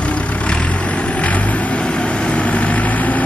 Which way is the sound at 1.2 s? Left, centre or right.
Left.